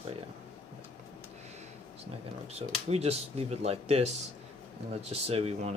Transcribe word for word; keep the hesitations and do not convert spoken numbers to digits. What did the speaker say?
But yeah, it's not gonna work. So if we just leave it like this, and let's just say we want